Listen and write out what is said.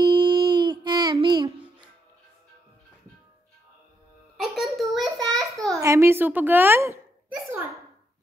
Amy. I can do it faster. Amy Supergirl. This one.